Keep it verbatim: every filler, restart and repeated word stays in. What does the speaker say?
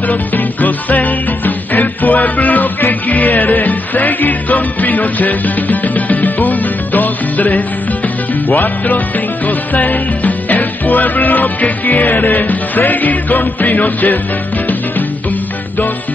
Cinco, seis, el pueblo que quiere seguir con Pinochet. Un, dos, tres, cuatro, cinco, seis, el pueblo que quiere seguir con Pinochet. Un, dos.